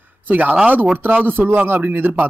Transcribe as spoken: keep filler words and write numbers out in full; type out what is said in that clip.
So யாராவது ஒருத்தராவது சொல்லுவாங்க அப்படின்னு எதிர்பார்த்தா.